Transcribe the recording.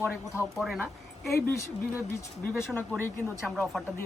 পরে কোথাও পড়ে না। এই বিবেচনা করেই কিন্তু হচ্ছে আমরা অফারটা দিয়ে।